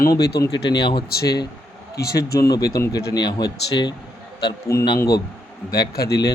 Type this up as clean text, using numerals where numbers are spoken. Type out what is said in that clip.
বেতন কেটে নেওয়া হচ্ছে, কিসের জন্য বেতন কেটে নেওয়া হচ্ছে, তার পূর্ণাঙ্গ ব্যাখ্যা দিলেন।